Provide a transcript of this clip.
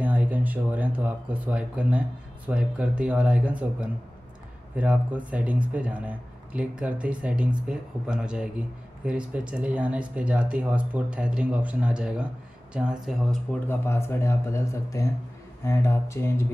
Icon show हो रहे हैं तो आपको स्वाइप करना है। स्वाइप करते ही all icons open. फिर आपको सेटिंग्स पे जाना है। क्लिक करते ही सेटिंग्स पे ओपन हो जाएगी। फिर इस पर चले जाना है। इस पर जाते ही hotspot tethering option आ जाएगा, जहाँ से हॉटस्पॉट का पासवर्ड है आप बदल सकते हैं एंड आप चेंज भी।